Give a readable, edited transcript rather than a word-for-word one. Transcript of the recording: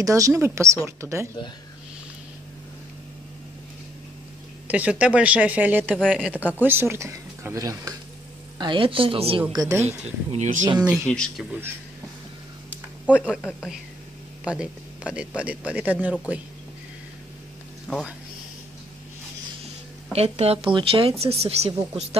Должны быть по сорту, да? Да. То есть вот та большая фиолетовая, это какой сорт? Кодрянка. А это столовый. Зилга, да? Это универсальный, технически больше. Ой, ой, ой, ой. Падает, падает, падает, падает одной рукой. О. Это получается со всего куста.